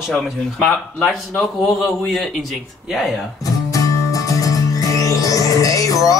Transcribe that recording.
Show met hun gaan. Maar laat je ze dan ook horen hoe je inzingt? Ja. Hey, Rob.